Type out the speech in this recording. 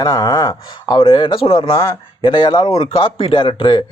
ஏன்னா அவர் என்ன சொல்றாருன்னா, என்னை எல்லாரும் ஒரு காப்பி டைரக்டரு.